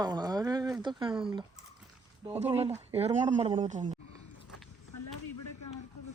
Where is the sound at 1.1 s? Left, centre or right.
Centre.